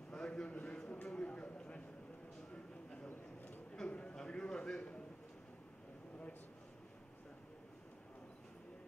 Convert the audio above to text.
వేసుకుంటాను ఇంకా అడిగిన అదే.